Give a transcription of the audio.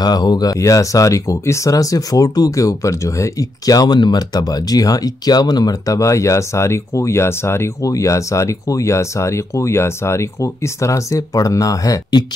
होगा या सारिको। इस तरह से फोटो के ऊपर जो है 51 मर्तबा, जी हाँ 51 मर्तबा या सारिको या सारिको या सारिको या सारिको या सारिको इस तरह से पढ़ना है।